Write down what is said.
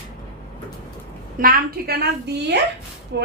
নাম ঠিকানা দিয়ে।